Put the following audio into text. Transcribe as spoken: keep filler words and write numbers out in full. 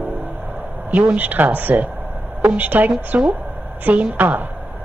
Johnstraße. Umsteigen zu zehn a.